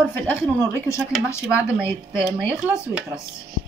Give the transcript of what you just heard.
في الآخر ونوريكم شكل المحشي بعد ما يخلص ويترص.